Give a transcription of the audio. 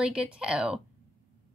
good too.